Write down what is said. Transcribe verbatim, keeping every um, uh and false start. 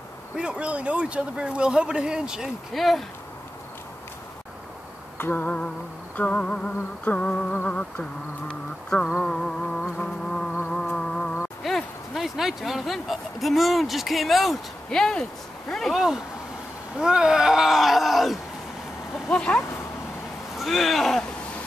We don't really know each other very well. How about a handshake? Yeah. Yeah, it's a nice night, Jonathan. Uh, the moon just came out. Yeah, it's pretty. Oh. Ah! What, what happened? Ah!